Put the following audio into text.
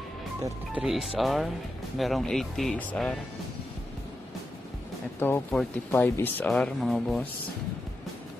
33 SR, merong 80 SR. Ito 45 SR mga boss.